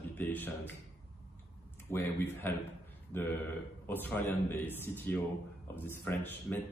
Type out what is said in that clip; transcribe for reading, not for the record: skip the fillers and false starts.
Patient, where we've helped the Australian-based CTO of this French